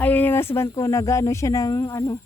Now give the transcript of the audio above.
Ayun yung husband ko, nag-ano siya ng ano,